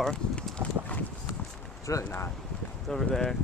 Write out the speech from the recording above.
It's really not. It's over there.